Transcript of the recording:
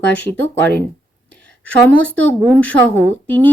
প্রকাশিত করেন। সমস্ত গুণসহ তিনি।